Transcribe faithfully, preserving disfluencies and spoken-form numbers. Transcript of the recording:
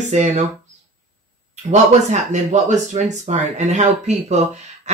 What was happening, what was transpiring, and how people.